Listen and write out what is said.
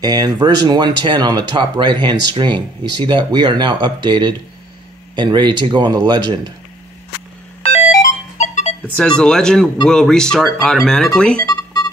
And version 110 on the top right hand screen. You see that? We are now updated and ready to go on the Legend. It says the Legend will restart automatically.